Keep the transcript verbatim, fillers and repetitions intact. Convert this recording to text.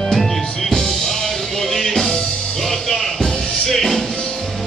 Quesito harmonia, nota seis.